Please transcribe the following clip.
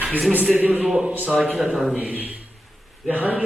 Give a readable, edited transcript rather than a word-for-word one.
Bizim istediğimiz o sakin akan nehir. Ve hangi